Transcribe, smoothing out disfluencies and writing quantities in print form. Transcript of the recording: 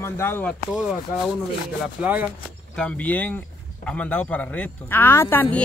Mandado a todos, a cada uno de la plaga. También ha mandado para retos. Ah, también.